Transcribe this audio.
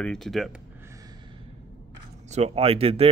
Ready to dip. So all I did there.